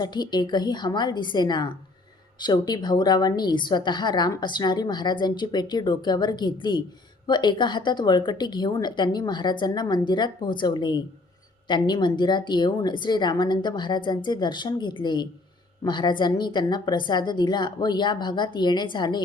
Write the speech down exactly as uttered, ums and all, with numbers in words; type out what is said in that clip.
साठी एकही हमाल दिसेना. शेवटी भाऊरावांनी स्वतः राम असणारी महाराजांची पेटी डोक्यावर घेतली व एका हातात वळकटी घेऊन त्यांनी महाराजांना मंदिरात पोहोचवले. त्यांनी मंदिरात येऊन श्री रामानंद महाराजांचे दर्शन घेतले. महाराजांनी त्यांना प्रसाद दिला व या भागात येणे झाले.